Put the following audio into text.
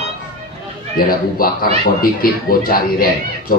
Ya Abu Bakar kok dikit bocah riren.